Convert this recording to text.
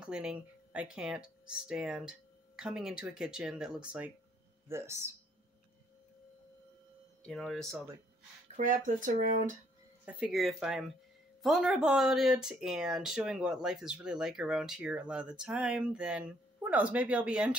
Cleaning. I can't stand coming into a kitchen that looks like this. You notice all the crap that's around? I figure if I'm vulnerable about it and showing what life is really like around here a lot of the time, then who knows, maybe I'll be